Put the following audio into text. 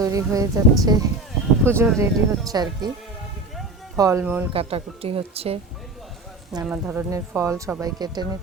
তৈরি হয়ে যাচ্ছে, পুজোর রেডি হচ্ছে আর কি। ফলমূল কাটাকুটি হচ্ছে, নানা ধরনের ফল সবাই কেটে।